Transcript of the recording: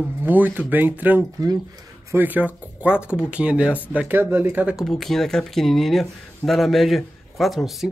Muito bem, tranquilo. Foi aqui, ó, 4 cubuquinhas dessa. Daquela dali, cada cubuquinha, daquela pequenininha ali, ó, dá na média 4, 5.